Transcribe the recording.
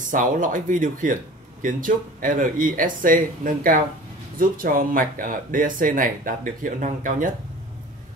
6 lõi vi điều khiển kiến trúc RISC nâng cao giúp cho mạch DAC này đạt được hiệu năng cao nhất.